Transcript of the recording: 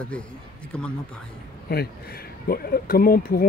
Des commandements pareils. Oui. Bon, comment pourront